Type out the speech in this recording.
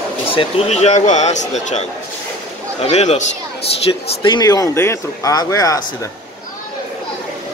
Isso é tudo de água ácida, Thiago. Tá vendo? Se tem neon dentro, a água é ácida.